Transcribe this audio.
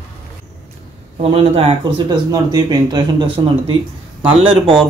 അപ്പോൾ നമ്മളിതിനകത്ത് accuracy test നടത്തി, penetration test നടത്തി, നല്ലൊരു പവർ.